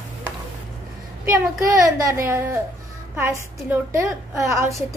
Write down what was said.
ഇപ്പം നമുക്ക് എന്താ പറയുക, പായസത്തിലോട്ട് ആവശ്യത്തിന്.